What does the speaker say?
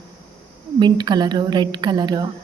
Mint colour, red colour.